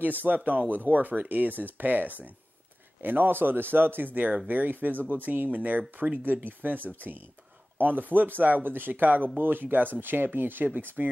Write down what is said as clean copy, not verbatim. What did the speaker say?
Get slept on with Horford is his passing. And also the Celtics, they're a very physical team and they're a pretty good defensive team. On the flip side with the Chicago Bulls, you got some championship experience.